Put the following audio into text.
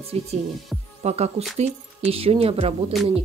Цветения, пока кусты еще не обработаны.